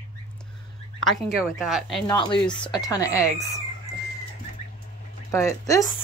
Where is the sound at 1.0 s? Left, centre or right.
Centre.